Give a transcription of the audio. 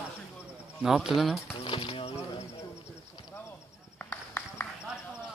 Ne yaptı lan o?